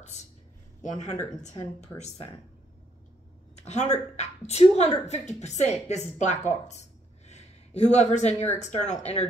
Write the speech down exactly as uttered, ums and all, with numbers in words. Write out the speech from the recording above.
one hundred ten percent. a hundred, two hundred fifty percent, this is black arts. Whoever's in your external energy.